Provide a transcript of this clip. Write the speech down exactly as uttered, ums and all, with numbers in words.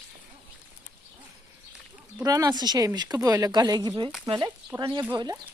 Bura nasıl şeymiş ki böyle gale gibi Melek? Bura niye böyle?